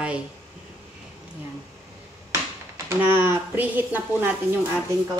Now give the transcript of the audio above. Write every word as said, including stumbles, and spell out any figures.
Ayan. Na preheat na po natin yung ating kawali.